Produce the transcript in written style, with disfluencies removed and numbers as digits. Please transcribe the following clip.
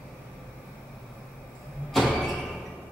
(no speech)